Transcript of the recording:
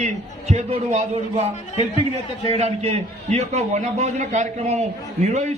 చేదోడు వాదోడుగా helping nature చేయడానికి ఈ యొక్క వనభోజన కార్యక్రమం నిర్వహిస్తూ.